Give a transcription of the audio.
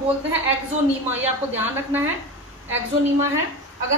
बोलते हैं एक्सोनीमा, ये आपको ध्यान रखना है, एक्सोनीमा है। अगर